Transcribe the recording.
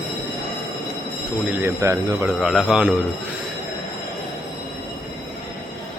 தூணிலையும் பாருங்க, இவ்வளவு ஒரு அழகான ஒரு.